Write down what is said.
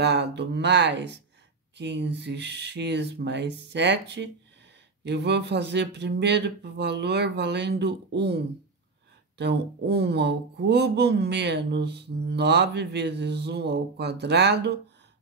Mais 15x mais 7. Eu vou fazer primeiro o valor valendo 1. Então, 1 ao cubo menos 9 vezes 1 ao quadrado.